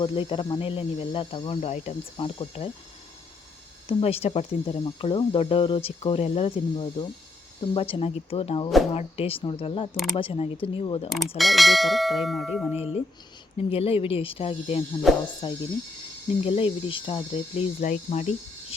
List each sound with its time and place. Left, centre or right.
0.0 s speech: left
3.8 s speech: left
11.3 s bell: centre
13.7 s speech: left
15.1 s bell: centre
15.4 s speech: centre